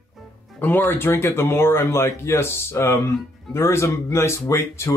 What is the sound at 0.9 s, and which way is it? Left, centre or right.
Speech, left.